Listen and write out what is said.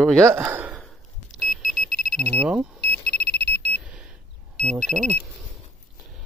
What we get? Wrong. Another coin.